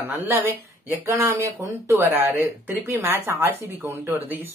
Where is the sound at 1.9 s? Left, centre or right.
Right.